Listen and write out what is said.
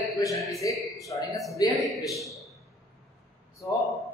Equation, we say Schrodinger's wave equation. So